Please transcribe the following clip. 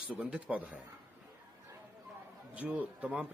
सुगंधित पौधा है जो तमाम।